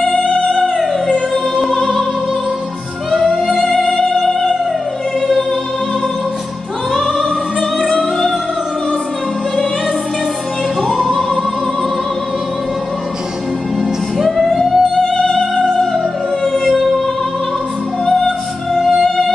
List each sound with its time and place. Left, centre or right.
0.2 s music: left
1.3 s music: centre
3.2 s music: centre
7.8 s music: centre
10.8 s music: centre
14.1 s music: centre
15.2 s music: centre
16.5 s music: centre
18.7 s music: centre